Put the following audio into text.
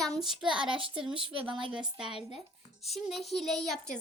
Yanlışlıkla araştırmış ve bana gösterdi. Şimdi hileyi yapacağız.